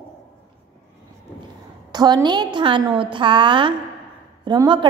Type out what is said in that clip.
થને થાનો થા, રમકડા.